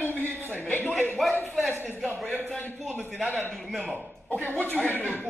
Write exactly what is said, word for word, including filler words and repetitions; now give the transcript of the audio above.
Over here, Say, man, you can't, why you flashing this gun, bro? Every time you pull this thing, I gotta do the memo. Okay, what you here to do?